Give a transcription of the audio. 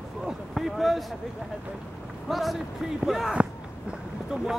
Keepers! Massive keeper! Yeah! He's done well.